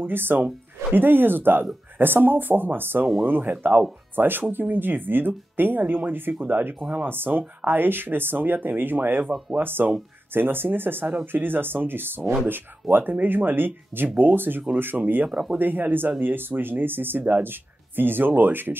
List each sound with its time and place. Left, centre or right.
0.0 s speech: right
15.2 s speech: centre
15.6 s speech: right